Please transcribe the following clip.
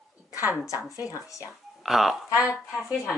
看长得非常像。他非常。